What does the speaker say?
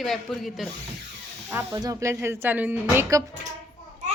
Bye पोरगी तर आपण झोपल्या, ह्याचं चालू मेकअप.